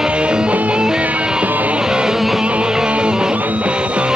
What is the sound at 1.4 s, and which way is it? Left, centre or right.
Music, right.